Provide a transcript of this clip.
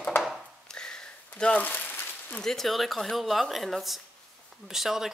Dan, dit wilde ik al heel lang en dat bestelde ik.